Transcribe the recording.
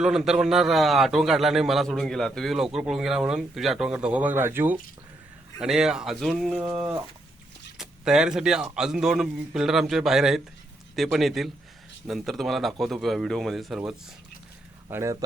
नंतर म्हणणार आठवण काढला नाही, मला सोडून गेला, तुम्ही लवकर पळून गेला म्हणून तुझी आठवण करतो. हो बघ राजू. आणि अजून तयारीसाठी अजून दोन फिल्डर आमचे बाहेर आहेत, ते पण येतील नंतर, तुम्हाला दाखवतो व्हिडिओमध्ये सर्वच. आणि आता.